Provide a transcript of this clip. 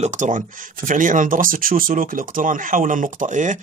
الاقتران. ففعليا أنا درست شو سلوك الاقتران حول النقطة A.